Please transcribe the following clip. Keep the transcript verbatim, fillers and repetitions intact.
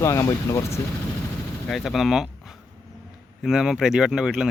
വാങ്ങാൻ പോയിട്ടുണ്ട് കുറച്ച് ഗൈസ്. അപ്പോൾ നമ്മൾ ഇന്ന് നമ്മൾ പ്രതിഭേട്ടന്റെ വീട്ടിൽ.